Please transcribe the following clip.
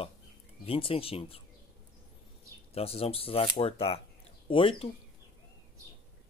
20 centímetros. Então vocês vão precisar cortar 8.